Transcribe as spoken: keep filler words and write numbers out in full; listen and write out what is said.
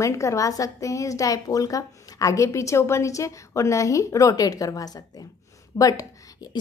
करवा सकते हैं इस डायपोल का, आगे पीछे ऊपर नीचे, और न ही रोटेट करवा सकते हैं। बट।